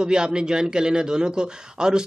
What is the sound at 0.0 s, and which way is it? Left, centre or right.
A man's voice, right.